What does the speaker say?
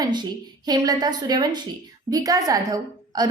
Hemlata Suryavanshi, Bhika Jadhav.